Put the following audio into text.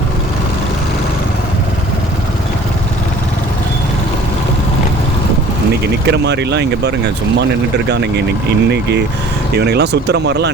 இன்றைக்கி நிற்கிற மாதிரிலாம் இங்கே பாருங்கள், சும்மா நின்றுட்டு இருக்கானுங்க. இன்னைக்கு இவனுக்கெல்லாம் சுற்றுற மாதிரிலாம்.